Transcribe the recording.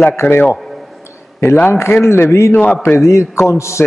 La creó. El ángel le vino a pedir consejo.